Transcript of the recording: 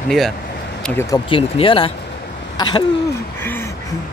គ្នាខ្ញុំជាក្រុមជាងដូចគ្នាណា។